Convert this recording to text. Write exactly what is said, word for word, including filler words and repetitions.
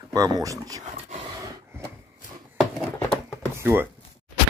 Помощничек. Все.